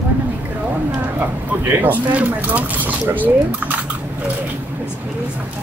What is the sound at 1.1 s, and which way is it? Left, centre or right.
Speech, right.